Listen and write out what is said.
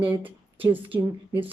Net, keskin ve